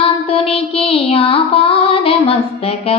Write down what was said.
ఆపాదమస్తకము.